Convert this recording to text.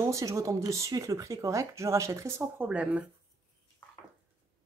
Si je retombe dessus et que le prix est correct, je rachèterai sans problème.